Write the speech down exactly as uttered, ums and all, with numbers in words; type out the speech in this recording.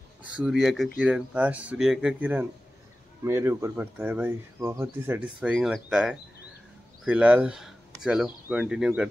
सूर्य का किरण, फास्ट सूर्य का किरण मेरे ऊपर पड़ता है भाई, बहुत ही सेटिस्फाइंग लगता है। फिलहाल चलो कंटिन्यू करते।